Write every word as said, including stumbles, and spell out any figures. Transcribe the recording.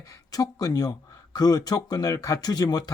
조건이요. 그 조건을 갖추지 못한.